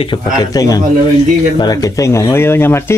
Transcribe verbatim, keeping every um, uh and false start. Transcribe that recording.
Para que tengan, para que tengan. Oye, doña Martín.